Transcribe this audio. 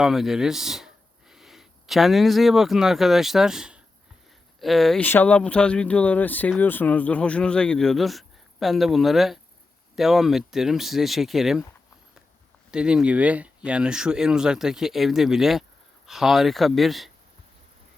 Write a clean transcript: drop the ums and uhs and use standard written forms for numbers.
Devam ederiz. Kendinize iyi bakın arkadaşlar. İnşallah bu tarz videoları seviyorsunuzdur. Hoşunuza gidiyordur. Ben de bunları devam ettiririm. Size çekerim. Dediğim gibi yani şu en uzaktaki evde bile harika bir